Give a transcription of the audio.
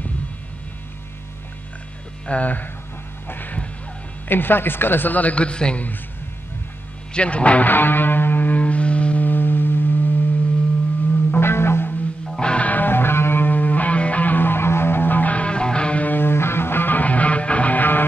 In fact, it's got us a lot of good things. Gentlemen.